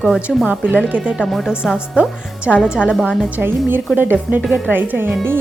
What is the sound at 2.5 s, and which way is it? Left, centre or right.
Speech, left.